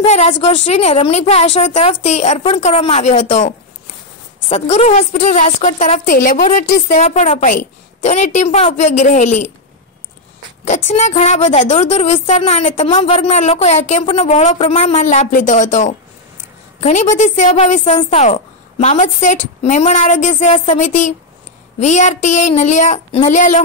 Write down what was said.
રાજગોરશ્રીને રમણીકભાઈ આશ્રય તરફથી અર્પણ કરવામાં આવ્યો હતો. સદગુરુ હોસ્પિટલ રાજકોટ તરફથી લેબોરેટરી સેવા પણ અપાઈ, તેઓની ટીમ પણ ઉપયોગી રહેલી. કચ્છના ઘણા બધા દૂર દૂર વિસ્તારના અને તમામ વર્ગના લોકોએ આ કેમ્પનો બહોળો પ્રમાણમાં લાભ લીધો હતો. ઘણી બધી સેવાભાવી સંસ્થાઓ, મામદ શેઠ મેમણ આરોગ્ય સેવા સમિતિ, વીઆરટીઆઈ નલિયા, નલિયા.